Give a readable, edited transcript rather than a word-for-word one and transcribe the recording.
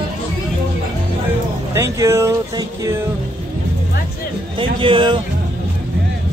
Thank you, thank you. Thank you.